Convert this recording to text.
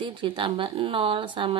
Ditambah 0 sama.